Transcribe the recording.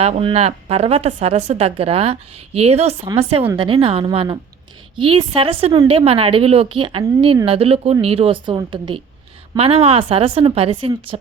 ఉన్న పర్వత సరస్సు దగ్గర ఏదో సమస్య ఉందని నా అనుమానం. ఈ సరస్సు నుండే మన అడవిలోకి అన్ని నదులకు నీరు వస్తూ ఉంటుంది. మనం ఆ సరస్సును.